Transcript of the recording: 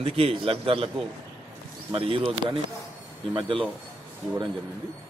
మందికి లబ్ధిదారులకు మరి ఈ రోజు కానీ ఈ మధ్యలో ఇవ్వడం జరిగింది.